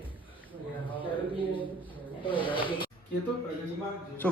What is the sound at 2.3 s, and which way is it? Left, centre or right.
Speech, centre.